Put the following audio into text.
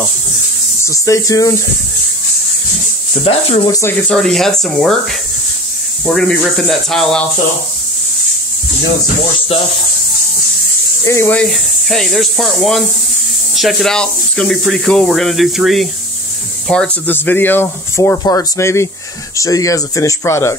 So stay tuned. The bathroom looks like it's already had some work. We're going to be ripping that tile out though, doing some more stuff. Anyway, hey, there's part one. Check it out. It's going to be pretty cool. We're going to do 3 parts of this video, 4 parts maybe. Show you guys the finished product.